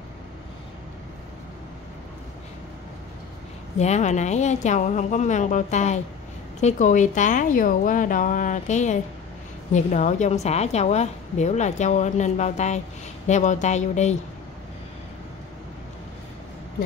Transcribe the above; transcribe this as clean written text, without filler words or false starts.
Dạ hồi nãy Châu không có mang bao tay, cái cô y tá vô đo cái nhiệt độ cho ông xã Châu á, biểu là Châu nên bao tay, đeo bao tay vô đi.